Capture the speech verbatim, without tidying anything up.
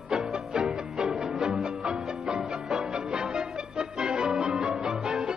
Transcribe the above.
(no speech)